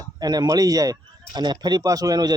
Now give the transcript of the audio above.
એને મળી જાય અને ફરી પાછું એનું જે.